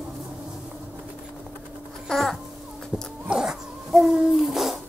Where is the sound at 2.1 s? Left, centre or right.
Centre.